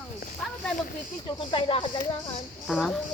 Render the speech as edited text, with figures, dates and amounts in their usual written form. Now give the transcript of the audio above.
Paano tayo magpipicture kung tayo lakad ng lakad? Ah.